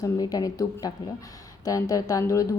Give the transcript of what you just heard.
मीठ आणि तूप टाकलं. त्यानंतर तांदूळ धुवून.